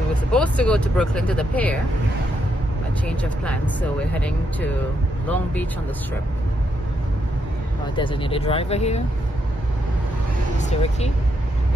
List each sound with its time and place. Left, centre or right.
0.1 s speech: centre
3.1 s speech: centre
7.9 s speech: centre
10.6 s speech: left